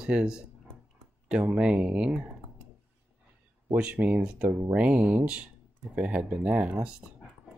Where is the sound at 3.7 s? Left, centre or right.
Centre.